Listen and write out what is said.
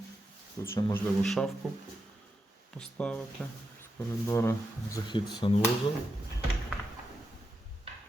Тут ще можливо шафку поставити з коридора. Захід в санвузол.